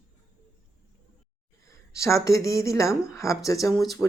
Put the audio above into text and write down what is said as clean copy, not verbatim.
সাথে দিয়ে দিলাম হাফ চা চামচ।